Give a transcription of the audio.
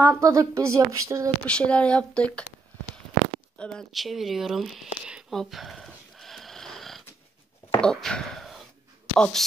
Atladık biz, yapıştırdık, bir şeyler yaptık. Hemen çeviriyorum. Hop. Hop. Hop.